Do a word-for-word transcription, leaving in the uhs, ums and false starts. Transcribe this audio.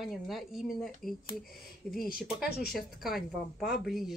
На именно эти вещи. Покажу сейчас ткань вам поближе.